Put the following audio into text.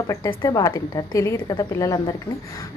పెట్టేస్తే బాగా తింటారు. తెలియదు కదా పిల్లలందరికీ.